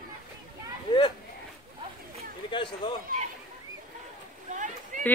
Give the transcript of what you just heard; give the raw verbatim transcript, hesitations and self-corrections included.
Είναι κανείς εδώ;